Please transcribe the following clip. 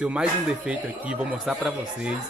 Deu mais um defeito aqui, vou mostrar pra vocês.